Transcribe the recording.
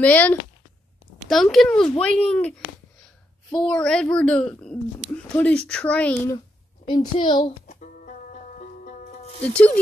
Man, Duncan was waiting for Edward to put his train until the two.